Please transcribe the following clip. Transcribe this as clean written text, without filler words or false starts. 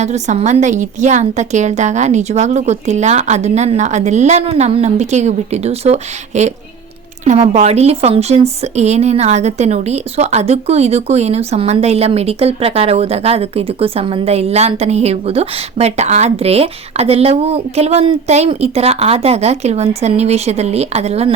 ಏನಾದರೂ ಸಂಬಂಧ ಇದೆಯಾ ಅಂತ ಕೇಳಿದಾಗ ನಿಜವಾಗ್ಲೂ ಗೊತ್ತಿಲ್ಲ. ಅದೆಲ್ಲನೂ ನಮ್ಮ ನಂಬಿಕೆಗೆ ಬಿಟ್ಟಿದ್ದು. ಸೊ ನಮ್ಮ ಬಾಡಿಲಿ ಫಂಕ್ಷನ್ಸ್ ಏನೇನು ಆಗುತ್ತೆ ನೋಡಿ. ಸೊ ಅದಕ್ಕೂ ಇದಕ್ಕೂ ಏನೂ ಸಂಬಂಧ ಇಲ್ಲ. ಮೆಡಿಕಲ್ ಪ್ರಕಾರ ಹೋದಾಗ ಅದಕ್ಕೂ ಇದಕ್ಕೂ ಸಂಬಂಧ ಇಲ್ಲ ಅಂತಲೇ ಹೇಳ್ಬೋದು. ಬಟ್ ಆದರೆ ಅದೆಲ್ಲವೂ ಕೆಲವೊಂದು ಟೈಮ್ ಈ ಥರ ಆದಾಗ, ಕೆಲವೊಂದು ಸನ್ನಿವೇಶದಲ್ಲಿ ಅದೆಲ್ಲ.